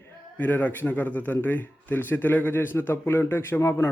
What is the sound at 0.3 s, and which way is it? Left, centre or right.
A man's voice, left.